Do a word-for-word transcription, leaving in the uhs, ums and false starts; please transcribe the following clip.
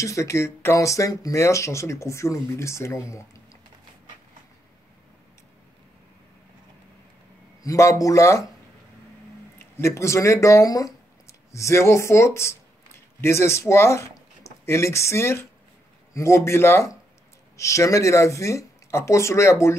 Juste que quarante-cinq meilleures chansons de Koffi Olomide selon moi. Mbaboula, Les prisonniers d'hommes, Zéro faute, Désespoir, Élixir, Ngobila, Chemin de la vie, Apostolo ya Bolingo.